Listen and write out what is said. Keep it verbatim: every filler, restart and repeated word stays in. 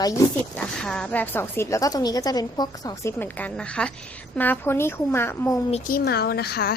ร้อยยี่สิบ นะคะ แบบ สอง ซิป แล้วก็ตรงนี้ก็จะเป็นพวก สอง ซิปเหมือนกันนะคะ มาโพนี่คุมะมงมิกกี้เมาส์นะคะ